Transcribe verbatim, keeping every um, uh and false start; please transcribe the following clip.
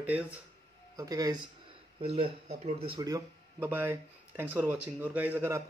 It is. Okay guys, will upload this video. Bye bye, thanks for watching. और guys अगर आप।